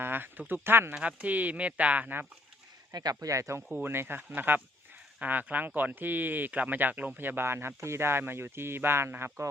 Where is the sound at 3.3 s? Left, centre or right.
Right.